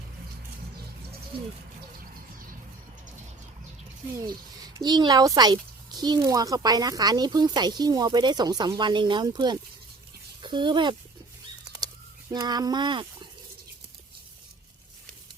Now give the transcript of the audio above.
นี่ ยิ่งเราใส่ขี้งัวเข้าไปนะคะ นี่เพิ่งใส่ขี้งัวไปได้2-3 วันเองนะเพื่อนๆคือแบบ งามมาก